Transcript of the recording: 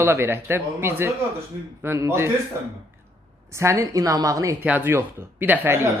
Yola verək də bizi. Olmaz da qardaş, ateistsən mi? Sənin inanmağına ehtiyacı yoxdur. Bir dəfəlik.